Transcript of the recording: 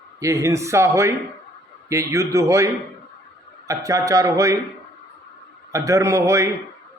એ હિંસા હોય, એ યુદ્ધ હોય, અત્યાચાર હોય, અધર્મ હોય.